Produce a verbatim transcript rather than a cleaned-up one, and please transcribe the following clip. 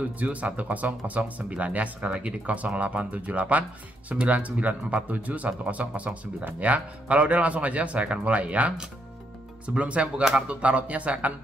Tujuh satu nol nol sembilan ya. Sekali lagi di nol delapan tujuh delapan sembilan sembilan empat tujuh satu nol nol sembilan ya. Kalau udah langsung aja saya akan mulai ya. Sebelum saya buka kartu tarotnya, saya akan